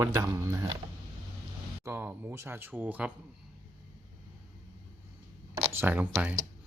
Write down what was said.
ว่าดำนะฮะ ก็หมูชาชูครับ ใส่ลงไป